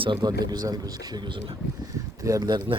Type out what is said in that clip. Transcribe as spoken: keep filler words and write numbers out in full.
Sardalya güzel gözüküyor gözüme. Diğerlerine.